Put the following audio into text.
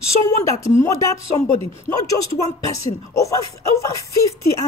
Someone that murdered somebody, not just one person, over 50.